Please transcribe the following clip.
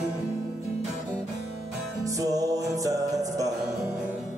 Słońca dzban.